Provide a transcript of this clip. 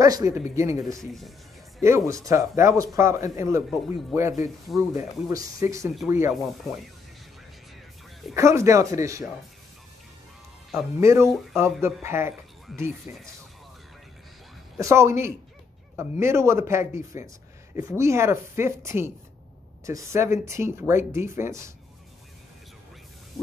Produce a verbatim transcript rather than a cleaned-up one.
Especially at the beginning of the season. It was tough. That was probably, and, and look, but we weathered through that. We were six and three at one point. It comes down to this, y'all. A middle of the pack defense. That's all we need. A middle of the pack defense. If we had a fifteenth to seventeenth ranked defense,